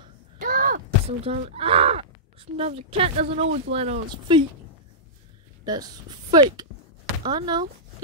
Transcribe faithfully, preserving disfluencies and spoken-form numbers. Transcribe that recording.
Ah! Sometimes, ah! Sometimes a cat doesn't always land on its feet. That's fake. I know.